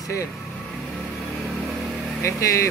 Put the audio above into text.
Ser. Este